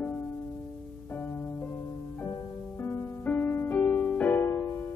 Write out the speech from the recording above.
(no speech)